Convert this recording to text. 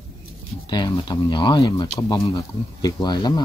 Tre mà trồng nhỏ nhưng mà có bông là cũng tuyệt vời lắm.